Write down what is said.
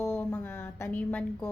Mga taniman ko.